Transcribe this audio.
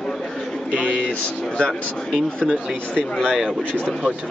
Is that infinitely thin layer, which is the point of